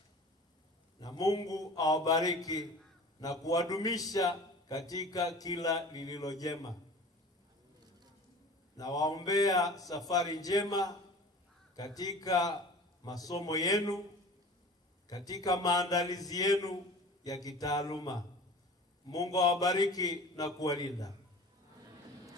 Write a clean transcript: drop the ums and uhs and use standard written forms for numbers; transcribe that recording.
Na Mungu awabariki na kuwadumisha katika kila lililo jema. Nawaombea safari njema katika masomo yenu, katika maandalizi yenu ya kitaaluma. Mungu awabariki na kuwalinda.